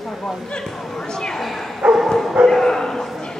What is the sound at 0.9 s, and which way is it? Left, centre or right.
Speech, left.